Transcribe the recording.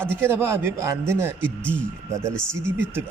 بعد كده بقى بيبقى عندنا ال D بدل ال C دي بتبقى.